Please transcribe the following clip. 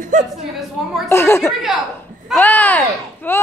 Let's do this one more time. Here we go. 5, 4.